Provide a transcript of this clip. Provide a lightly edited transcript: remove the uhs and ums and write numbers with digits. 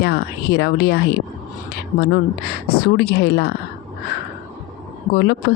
हिरावली आहे. म्हणून सूड घ्यायला गोलप्प.